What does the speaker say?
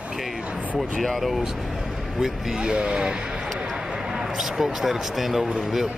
K Forgiatos with the spokes that extend over the lip.